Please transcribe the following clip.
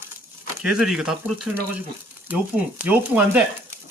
개들이 이거 다 부러뜨려 놔가지고. 여우뿡, 여우뿡 안 돼.